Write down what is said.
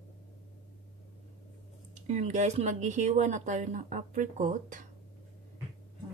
Ayan guys, maghihiwa na tayo ng apricot.